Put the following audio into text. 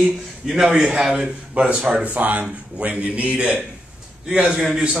You know you have it, but it's hard to find when you need it. You guys are going to do something.